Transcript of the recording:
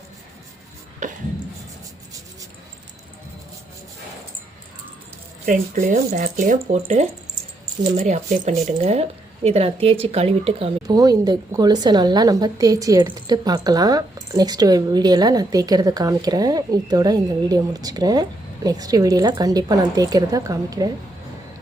ஃப்ரண்ட்லேயும் பேக்லேயும் போட்டு இந்த மாதிரி அப்ளை பண்ணிவிடுங்க. இதை நான் தேய்ச்சி கழுவிட்டு காமிப்போம். இந்த கொலுசை நல்லா நம்ம தேய்ச்சி எடுத்துகிட்டு பார்க்கலாம். நெக்ஸ்ட்டு வீடியோவில் நான் தேய்க்கிறத காமிக்கிறேன். இதோட இந்த வீடியோ முடிச்சுக்கிறேன். நெக்ஸ்ட்டு வீடியோவில் கண்டிப்பாக நான் தேய்க்கிறத காமிக்கிறேன்.